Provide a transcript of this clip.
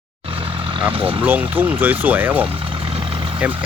ครับผมลงทุ่งสวยๆครับผม